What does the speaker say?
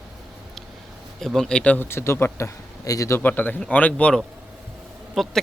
এবং এটা হচ্ছে দোপাট্টা। এই যে দোপাট্টা দেখেন অনেক বড়, প্রত্যেক।